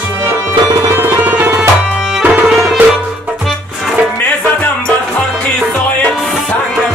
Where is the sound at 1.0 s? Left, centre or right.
Right.